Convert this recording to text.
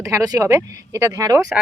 ঢ্যাঁড়সই হবে, এটা ঢ্যাঁড়স।